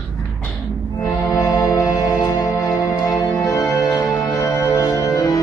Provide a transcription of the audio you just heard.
(no speech)